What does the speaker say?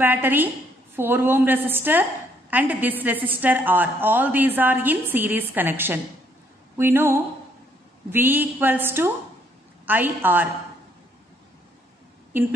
Battery, 4 ohm resistor and this resistor R. All these are in series connection. We know V equals to IR. In